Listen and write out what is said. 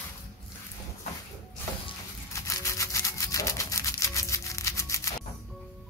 (no speech)